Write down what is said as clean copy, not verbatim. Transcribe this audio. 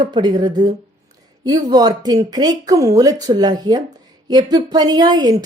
படுகிறது. இவ்வார்த்தையின் கிரேக்க மூலச் சொல்லாகிய எபிபனியா.